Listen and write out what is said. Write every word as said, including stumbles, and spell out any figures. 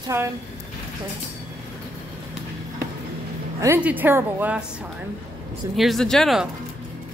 Time. I didn't do terrible last time. So here's the Jetta.